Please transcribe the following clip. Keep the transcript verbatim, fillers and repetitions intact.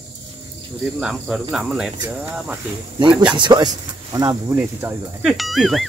Jadi enam, baru enam menit ya masih. Nah, iku sesuk wis ana ambune dicok iku.